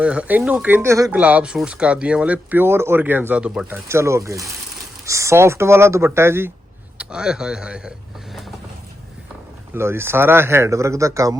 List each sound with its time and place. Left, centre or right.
0.0 s speech: centre
9.7 s speech: centre